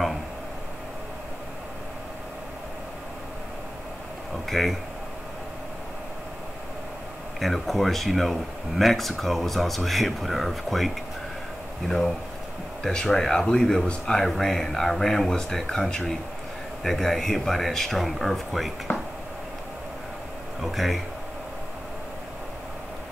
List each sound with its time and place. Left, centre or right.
4.5 s speech: centre
7.3 s speech: centre
12.8 s speech: centre
14.2 s speech: centre
18.9 s a sound: left
20.7 s speech: centre